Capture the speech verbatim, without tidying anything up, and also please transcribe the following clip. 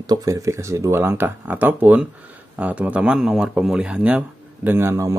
Untuk verifikasi dua langkah, ataupun teman-teman nomor pemulihannya dengan nomor.